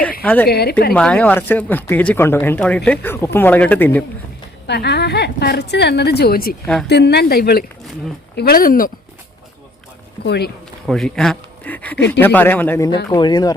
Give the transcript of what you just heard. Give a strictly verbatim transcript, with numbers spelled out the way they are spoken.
അതെ, ഈ മാങ്ങ പറിച്ച് പേജി കൊണ്ടുപോകും. എന്നിട്ട് അവിടെ ഇട്ട് ഉപ്പും മുളകിട്ട് തിന്നും. പ- ആഹാ, പറിച്ചു തന്നത് ജോജി, തിന്നാൻ ദാ ഇവള് ഇവള് തിന്നു. കോഴി. കോഴി. ആ, ഞാൻ പറയാൻ വന്നത് നിന്നെ കോഴി എന്ന്.